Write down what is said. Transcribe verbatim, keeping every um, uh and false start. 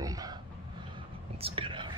Let's get out.